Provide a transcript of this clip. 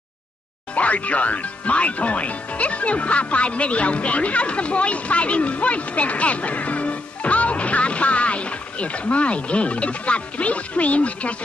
My giant. My coin. This new Popeye video game has the boys fighting worse than ever. Oh, Popeye. It's my game. It's got three screens just